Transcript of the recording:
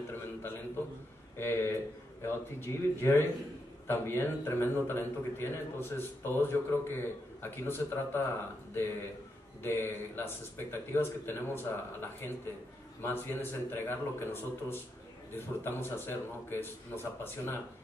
Tremendo talento. LTG, Jerry, también tremendo talento que tiene. Entonces, todos, yo creo que aquí no se trata de las expectativas que tenemos a la gente, más bien es entregar lo que nosotros disfrutamos hacer, ¿no? Que nos apasiona.